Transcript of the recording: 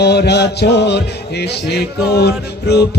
চরাচর এসে কোন রূপ।